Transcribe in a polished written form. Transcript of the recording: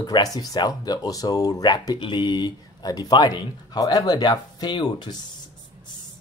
Aggressive cell. They're also rapidly dividing. However, they are failed to